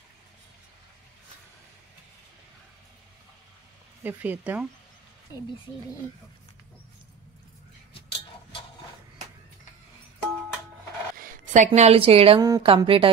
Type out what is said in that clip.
F చేద్దాం. ABCD. సకినాలు చేయడం complete.